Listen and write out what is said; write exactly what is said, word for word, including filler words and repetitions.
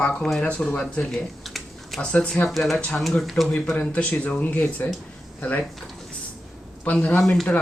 पाक व्हायला सुरुवात झाली आहे. असंच हे आपल्याला छान घट्ट होईपर्यंत शिजवून घ्यायचं आहे. त्याला एक पंधरा मिनटं.